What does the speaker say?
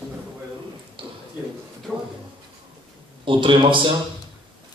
Утримався?